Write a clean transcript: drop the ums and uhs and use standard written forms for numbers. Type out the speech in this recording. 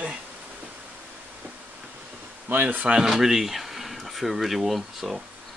Mind the fan, I feel really warm, so.